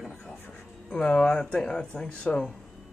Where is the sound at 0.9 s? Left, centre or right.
Centre.